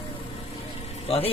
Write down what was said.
તો.